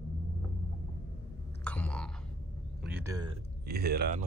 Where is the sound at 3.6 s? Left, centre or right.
Right.